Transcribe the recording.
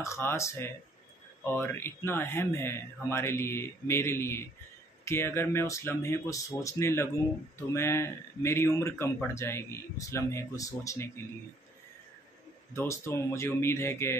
ख़ास है और इतना अहम है हमारे लिए, मेरे लिए, कि अगर मैं उस लम्हे को सोचने लगूँ तो मेरी उम्र कम पड़ जाएगी उस लम्हे को सोचने के लिए। दोस्तों, मुझे उम्मीद है कि।